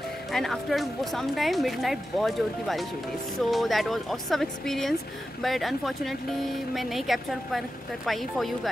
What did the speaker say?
And after some time midnight बहुत जोर की बारिश हुई थी। So that was awesome experience, but unfortunately मैं नहीं कैप्चर कर पाई फॉर you.